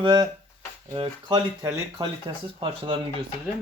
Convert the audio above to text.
Ve kaliteli, kalitesiz parçalarını göstereceğim.